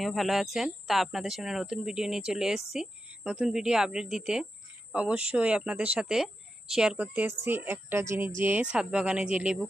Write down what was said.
ভালো আছেন। তা আপনাদের সামনে নতুন ভিডিও নিয়ে চলে এসেছি। নতুন ভিডিও আপডেট দিতে অবশ্যই আপনাদের সাথে শেয়ার করতে এসেছি একটা জিনিস, যে ছাদ বাগানে যে লেবু।